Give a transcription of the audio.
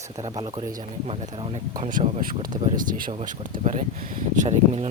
তারা ভালো করেই জানে, মানে তারা অনেকক্ষণ সহবাস করতে পারে, স্ত্রী সহবাস করতে পারে, শারীরিক মিলন।